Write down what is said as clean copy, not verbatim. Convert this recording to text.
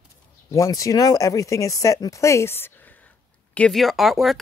Once you know everything is set in place, give your artwork